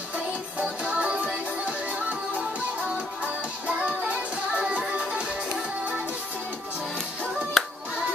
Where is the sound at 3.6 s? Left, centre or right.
Right.